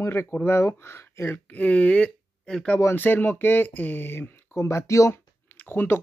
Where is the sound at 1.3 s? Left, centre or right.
Left; by 2.6 s centre.